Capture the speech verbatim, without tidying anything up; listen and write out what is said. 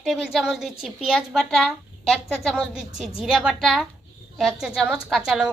Table চামচ দিচ্ছি পেঁয়াজ বাটা, এক চা চামচ দিচ্ছি জিরা বাটা, এক চা চামচ কাঁচা লঙ্কা।